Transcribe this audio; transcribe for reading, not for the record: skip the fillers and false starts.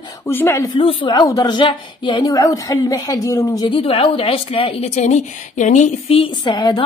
وجمع الفلوس وعاود رجع يعني وعاود حل المحل ديالو من جديد، وعاود عاشت العائلة تاني يعني في سعادة.